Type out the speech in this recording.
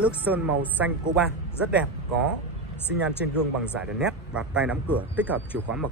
Nước sơn màu xanh coban rất đẹp, có xi nhan trên gương bằng dải đèn nét và tay nắm cửa tích hợp chìa khóa mở.